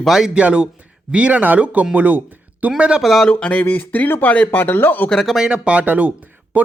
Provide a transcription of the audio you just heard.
వాయిద్యాలు వీరణాలు, కొమ్ములు. తుమ్మెద పదాలు అనేవి స్త్రీలు పాడే పాటల్లో ఒక రకమైన పాటలు.